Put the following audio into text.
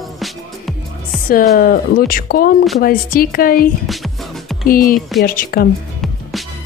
С лучком, гвоздикой и перчиком.